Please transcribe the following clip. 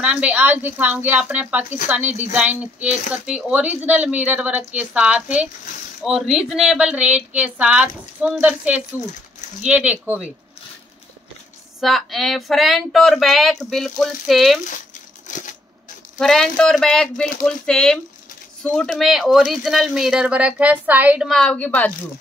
राम बे, आज दिखाऊंगी आपने पाकिस्तानी डिजाइन के कति original mirror work के साथ और रीजनेबल रेट के साथ सुंदर से सूट। ये देखो बे, फ्रंट और बैक बिल्कुल सेम, फ्रंट और बैक बिल्कुल सेम। सूट में original mirror work है, साइड में आओगी बाजू।